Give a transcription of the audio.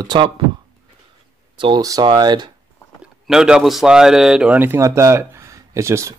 The top, it's all side, no double sided or anything like that. It's just